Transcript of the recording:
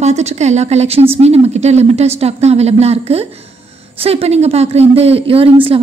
பார்த்துட்டு இருக்க எல்லா கலெக்ஷன்ஸுமே நம்மக்கிட்ட லிமிட்டட் ஸ்டாக் தான் அவைலபிளாக இருக்குது. ஸோ இப்போ நீங்கள் பார்க்குற இந்த இயரிங்ஸில்.